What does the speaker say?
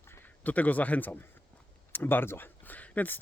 Do tego zachęcam bardzo. Więc